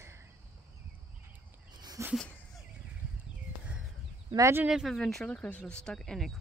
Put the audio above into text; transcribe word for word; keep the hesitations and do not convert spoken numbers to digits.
Imagine if a ventriloquist was stuck in a